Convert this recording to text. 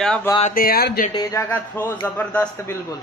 क्या बात है यार, जडेजा का थ्रो जबरदस्त बिल्कुल।